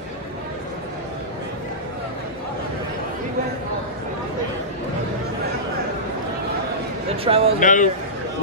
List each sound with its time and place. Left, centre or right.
7.2 s speech: centre
7.6 s a man's voice: left